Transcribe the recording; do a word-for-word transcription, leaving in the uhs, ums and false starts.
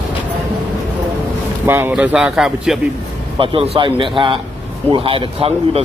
បាទដោយសារការបញ្ជាក់ពីបាទជនសង្ស័យម្នាក់ថាមូលហេតុដែលខឹងគឺដោយ